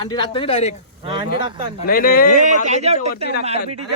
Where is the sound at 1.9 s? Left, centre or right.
Left.